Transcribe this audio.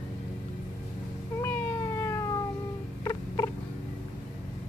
(no speech)